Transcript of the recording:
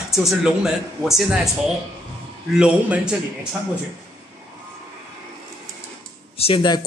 就是龙门。我现在从龙门这里面穿过去，现在。